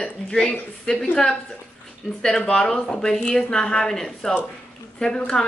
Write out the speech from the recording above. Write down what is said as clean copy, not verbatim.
Drink sippy cups instead of bottles, but he is not having it. So type in the comments.